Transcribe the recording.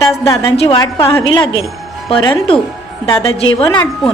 तास दादांची वाट पाहावी लागेल, परंतु दादा जेवण आटपून.